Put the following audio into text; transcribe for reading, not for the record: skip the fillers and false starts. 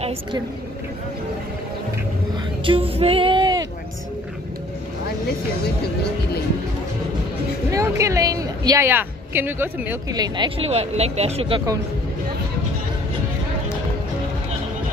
Ice cream. Juvet. Unless you're going to Milky Lane. Milky Lane. Yeah. Can we go to Milky Lane? I actually like their sugar cone.